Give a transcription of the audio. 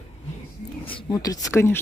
Смотрится, конечно.